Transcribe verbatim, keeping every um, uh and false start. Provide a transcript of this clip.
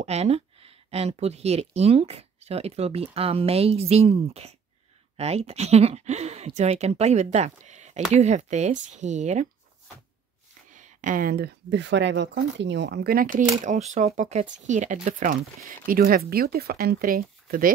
N and put here ink, so it will be amazing, right? So I can play with that. I do have this here, and before I will continue, I'm gonna create also pockets here at the front. We do have beautiful entry to this.